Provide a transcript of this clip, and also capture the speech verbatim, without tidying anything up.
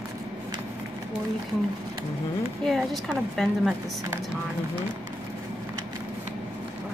Or you can, Mm-hmm. yeah, just kind of bend them at the same time. Mm-hmm.